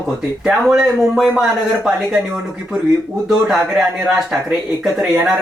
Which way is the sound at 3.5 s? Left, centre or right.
Centre.